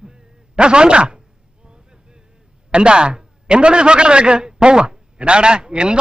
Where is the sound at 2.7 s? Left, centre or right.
Right.